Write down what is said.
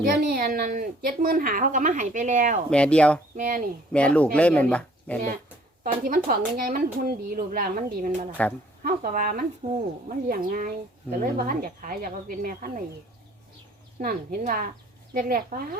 เดี๋ยวนี้อันนั้น75,000เขาก็มาให้ไปแล้ว แม่เดียว แม่นี่ แม่ลูกเลยแม่นบ่แม่ลูก ตอนที่มันท้องใหญ่ๆมันหุ่นดีรูปร่างมันดีมันบ่ล่ะ ครับ เฮาก็ว่ามันฮู้มันเลี้ยงง่ายก็เลยว่าคันอยากขายอยากเอาเป็นแม่พันธุ์อะไรอีกนั่นเห็นว่าแรกๆว่า